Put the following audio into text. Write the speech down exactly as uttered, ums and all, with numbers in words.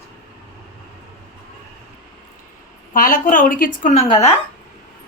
పాలకూర ఉడికించుకున్నాం కదా.